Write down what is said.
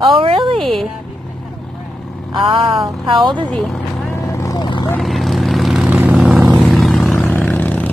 Oh, really? Yeah, but he's kind of a brat. Oh, how old is he? 4.5.